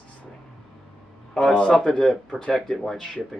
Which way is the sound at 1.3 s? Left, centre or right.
Left.